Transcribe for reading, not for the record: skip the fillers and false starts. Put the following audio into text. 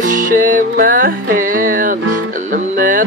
Shake my hand, alam na.